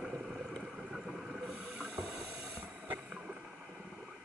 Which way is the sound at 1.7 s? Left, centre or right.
Centre.